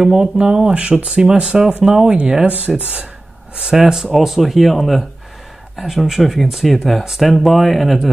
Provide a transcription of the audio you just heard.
Mode now. I should see myself now. Yes, it says also here on the, I'm not sure if you can see it there, standby, and it